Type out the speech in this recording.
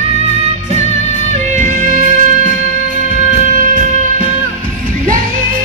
To you.